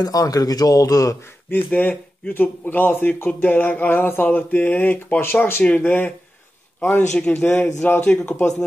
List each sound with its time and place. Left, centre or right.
0.0 s speech: left
1.8 s speech: left
8.0 s speech: centre